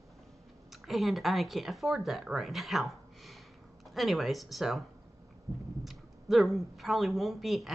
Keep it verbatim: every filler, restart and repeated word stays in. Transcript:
And I can't afford that right now. Anyways, so there probably won't be